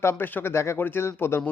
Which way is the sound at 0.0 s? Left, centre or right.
Left.